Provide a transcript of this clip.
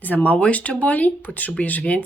Za mało jeszcze boli? Potrzebujesz więcej?